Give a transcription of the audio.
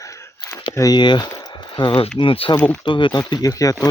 І, ну, це було видно тоді, як я.